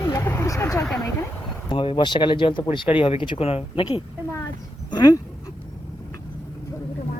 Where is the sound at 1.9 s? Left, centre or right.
Left.